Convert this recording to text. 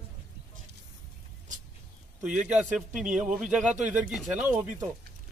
तो ये क्या सेफ्टी नहीं है? वो भी जगह तो इधर की है ना, वो भी तो।